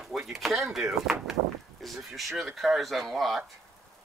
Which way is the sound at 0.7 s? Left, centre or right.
Centre.